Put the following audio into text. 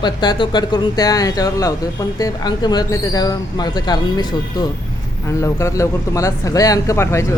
पत्ता तो कट करून त्या ह्याच्यावर लावतो, पण ते अंक मिळत नाही. त्याच्या मागचं कारण मी शोधतो आणि लवकरात लवकर तुम्हाला सगळे अंक पाठवायचे.